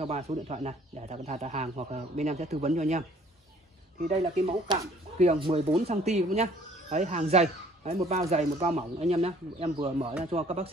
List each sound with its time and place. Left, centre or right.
0.0 s speech: centre
4.1 s speech: centre